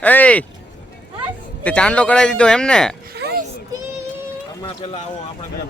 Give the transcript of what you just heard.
એ તે ચાંદલો કરાવી દીધો એમને. પેલા આવો આપણે.